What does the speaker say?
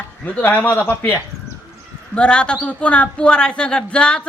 मित्र आहे माझा पप्प्या. बरं, आता तू कोणा पोराय संगत जाच.